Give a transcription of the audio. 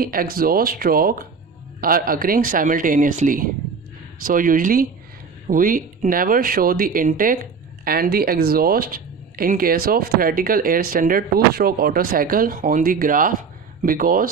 Exhaust stroke are occurring simultaneously. So usually we never show the intake and the exhaust in case of theoretical air standard two-stroke Otto cycle on the graph, because